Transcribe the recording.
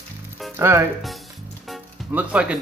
All right. Looks like a